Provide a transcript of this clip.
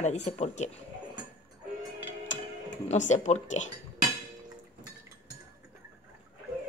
Dice, ¿por qué? No sé por qué.